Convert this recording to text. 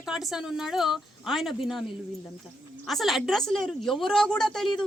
కాటసాని ఉన్నాడో ఆయన బినామీలు వీళ్ళంతా. అసలు అడ్రస్ లేరు, ఎవరో కూడా తెలియదు.